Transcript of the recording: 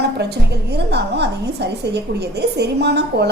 பிரச்சனைகள் இருந்தாலும் அதையும் சரி செய்யக்கூடியது. செரிமான